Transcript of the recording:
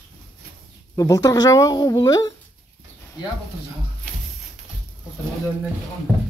Былтырғы жабағы ғой бұл, ә? Иә, былтыр жабағы. Былтыр өздеріне тұрған.